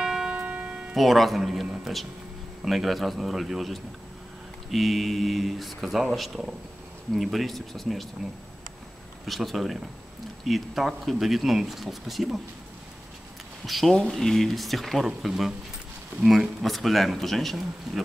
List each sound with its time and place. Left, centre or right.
0.0 s music: centre
0.4 s music: right
0.9 s speech: centre
9.2 s speech: centre
13.7 s speech: centre